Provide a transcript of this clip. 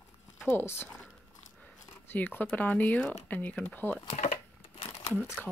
Pulls. So you clip it onto you and you can pull it. And it's called